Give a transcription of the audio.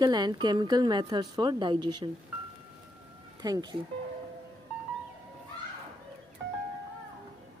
And chemical methods for digestion. Thank you.